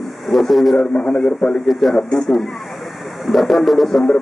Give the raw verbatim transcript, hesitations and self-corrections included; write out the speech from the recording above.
वसई विरार महानगरपालिकेच्या हद्दीतील दफनदोडे संदर्भात.